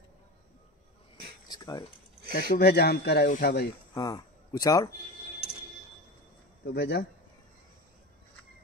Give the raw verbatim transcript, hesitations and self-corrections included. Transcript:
इसका तो तू भेजा, हम कराए उठा भाई। हाँ, कुछ और? तू भेजा।